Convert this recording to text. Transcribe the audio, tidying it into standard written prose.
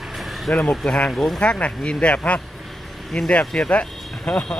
Đây là một cửa hàng gốm khác này, nhìn đẹp ha. Nhìn đẹp thiệt đấy.